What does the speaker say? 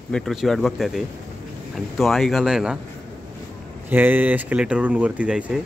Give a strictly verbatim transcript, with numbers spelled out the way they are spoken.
मेट्रोची वाट बघताय ते. आणि तो आई गाला आहे ना, हे एस्केलेटरवरून वरती जायचं आहे.